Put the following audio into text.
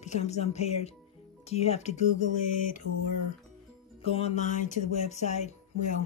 Becomes unpaired? Do you have to Google it or go online to the website? Well,